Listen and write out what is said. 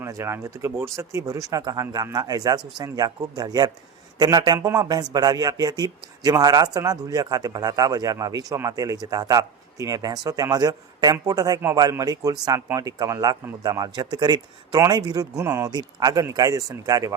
તેમણે જણાવ્યું હતું કે બોરસદથી ભરૂચના કહાન ગામના એઝાઝ હુસેન યાકુબ ધારિયાએ તેમના ટેમ્પોમાં ભેંસ ભરાવી આપી હતી, જે મહારાષ્ટ્રના ધુલિયા ખાતે ભરાતા બજારમાં વેચવા માટે લઈ જતા હતા. ટીમે ભેંસો તેમજ ટેમ્પો તથા એક મોબાઈલ મળી કુલ 7.51 લાખનો મુદ્દામાલ જપ્ત કરી ત્રણેય વિરુદ્ધ ગુનો નોંધી આગળની કાયદેસરની કાર્યવાહી.